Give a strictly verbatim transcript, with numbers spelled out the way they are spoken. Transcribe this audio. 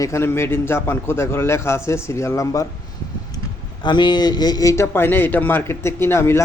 এখানে made in Japan খোদাই করে লেখা আছে, সিরিয়াল নাম্বার। আমি এইটা পাই না, এটা মার্কেট থেকে কিনে আমি।